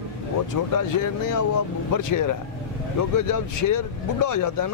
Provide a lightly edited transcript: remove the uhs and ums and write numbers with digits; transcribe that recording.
वो छोटा शेर नहीं है, वो अब बब्बर शेर है, क्योंकि जब शेर बुढ़ा हो जाता है ना।